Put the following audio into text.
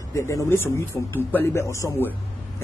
They nominate some youth from Tunkpalibe or somewhere.